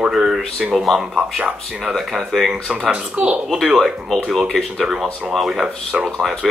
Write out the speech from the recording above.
Mortar, single mom and pop shops, you know, that kind of thing. Sometimes cool. We'll do like multi-locations every once in a while. We have several clients. We